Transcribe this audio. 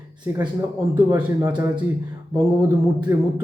শেখ হাসিনা অন্তর্বাসে নাচানাচি, বঙ্গবন্ধু মূর্তিতে মূত্র।